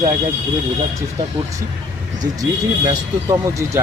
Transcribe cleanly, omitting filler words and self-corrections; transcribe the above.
জায়গায় ঘুরে বোঝার চেষ্টা করছি যে যে যে ব্যস্ততম যে।